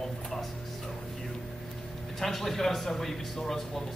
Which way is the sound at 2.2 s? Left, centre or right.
Centre.